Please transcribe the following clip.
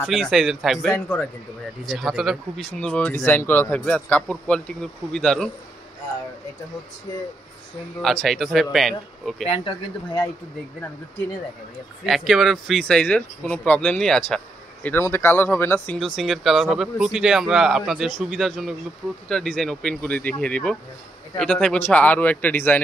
Free সাইজের থাকবে। Design করা কিন্তু ভাইয়া, ডিজাইনটা হাতাটা খুবই সুন্দরভাবে ডিজাইন করা থাকবে, আর কাপড় কোয়ালিটি কিন্তু খুবই দারুণ। আর এটা হচ্ছে সুন্দর। আচ্ছা, এটা থাকবে প্যান্ট। ওকে, প্যান্টটা কিন্তু ভাইয়া একটু দেখবেন, আমি একটু টেনে দেখাই ভাইয়া, একেবারে ফ্রি সাইজের, কোনো প্রবলেম নেই। আচ্ছা, এটার মধ্যে কালার হবে না, single single colour হবে। প্রতিটাই আমরা আপনাদের সুবিধার জন্য কিন্তু প্রতিটা ডিজাইন ওপেন করে দেখিয়ে দিব। এটা থাকবে হচ্ছে আরো একটা ডিজাইন।